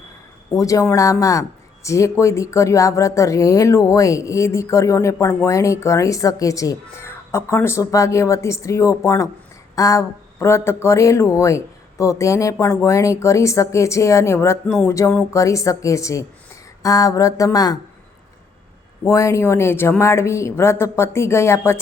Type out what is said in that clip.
ઉજવણામાં જે કોઈ દીકરીઓ આ વ્રત રહેલું હોય એ દીકરીઓને પણ ગોયણી કરી શકે છે. અખંડ સૌભાગ્યવતી સ્ત્રીઓ પણ આ વ્રત કરેલું હોય તો તેને પણ ગોયણી કરી શકે છે અને વ્રતનું ઉજવણું કરી શકે છે. આ વ્રતમાં ગોયણીઓને જમાડવી, વ્રત પતી ગયા પછી.